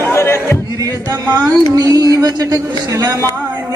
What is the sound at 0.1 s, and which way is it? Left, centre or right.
Music, left.